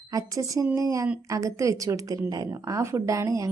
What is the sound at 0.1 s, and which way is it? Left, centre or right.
A woman's voice, right.